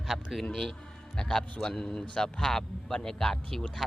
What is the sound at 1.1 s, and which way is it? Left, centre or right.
Speech, centre.